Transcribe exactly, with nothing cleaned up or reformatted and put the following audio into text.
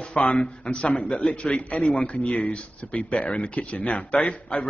Fun and something that literally anyone can use to be better in the kitchen. Now, Dave, over.